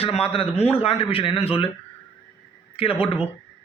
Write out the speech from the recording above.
மாற்றினது மூணு கான்ட்ரிபியூஷன் என்னன்னு சொல்லு, கீழே போட்டு போ.